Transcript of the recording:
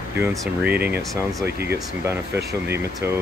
Doing some reading, it sounds like you get some beneficial nematodes.